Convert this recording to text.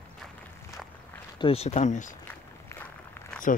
To jeszcze tam jest. Coś.